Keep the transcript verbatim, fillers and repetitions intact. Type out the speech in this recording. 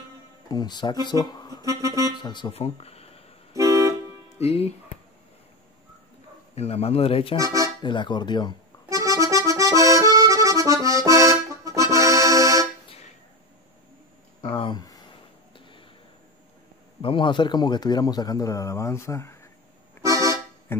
Un saxo, saxofón, y en la mano derecha el acordeón. Ah, vamos a hacer como que estuviéramos sacando la alabanza. En